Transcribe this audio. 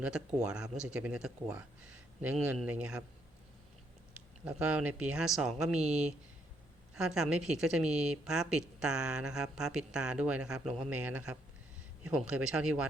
เนื้อตะกั่วนะครับรู้สึกจะเป็นเนื้อตะกั่ว เนื้อเงินอะไรเงี้ยครับ แล้วก็ในปี 52 ก็มี ถ้าจำไม่ผิดก็จะมีพระปิดตานะครับพระปิดตาด้วยนะครับหลวงพ่อแม้นะครับ ที่ผมเคยไปเช่าที่วัด